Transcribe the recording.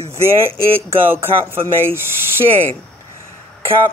There it go, confirmation.